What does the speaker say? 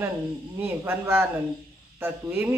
นั่นนี่ฝันว่านั่นตาตุ้ยมี